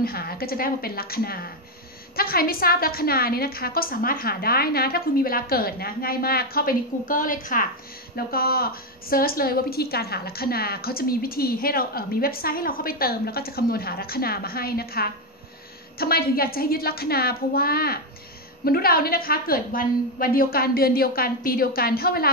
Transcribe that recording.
หาก็จะได้มาเป็นลัคนา ถ้าใครไม่ทราบลัคนานี้นะคะ ก็สามารถหาได้นะ ถ้าคุณมีเวลาเกิดนะ ง่ายมากเข้าไปใน Google เลยค่ะ แล้วก็ search เลยว่าวิธีการหาลัคนาเขาจะมีวิธีให้เรามีเว็บไซต์ให้เราเข้าไปเติม แล้วก็จะคำนวณหาลัคนามาให้นะคะ ทำไมถึงอยากจะให้ยึดลัคนา เพราะว่า มนุษย์เราเนี่ยนะคะ เกิดวันเดียวกันเดือนเดียวกัน ปีเดียวกัน ถ้าเวลา